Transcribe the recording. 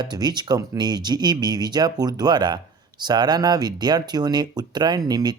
વીજ company GEB Vijapur દ્વારા શાળાના વિદ્યાર્થીઓને ઉત્તરાયણ નિમિત્તે.